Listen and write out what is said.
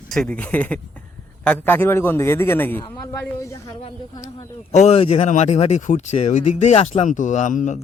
সেদিকে। কাকির বাড়ি কোন দিকে? এদিকে নাকি? আমার বাড়ি ওই যে হারবার যেখানে হাটে। ওই যেখানে মাটি ফাটি ফুটছে ওই দিক দিয়েই আসলাম তো।